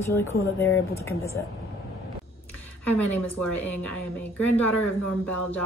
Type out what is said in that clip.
It's really cool that they were able to come visit. Hi, my name is Laura Ing. I am a granddaughter of Norm Bell,